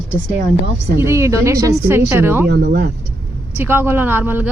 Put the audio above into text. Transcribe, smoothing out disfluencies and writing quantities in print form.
To stay on Golf Center. ఇది donation center. Destination will be on the left. చికాగోలో నార్మల్గా.